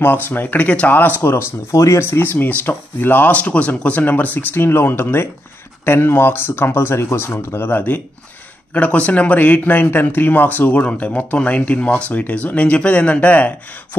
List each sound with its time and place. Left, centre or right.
0.0 s speech: left
1.7 s speech: left; by 13.5 s centre